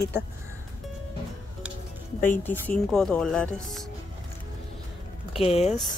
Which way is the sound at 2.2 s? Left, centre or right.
Centre.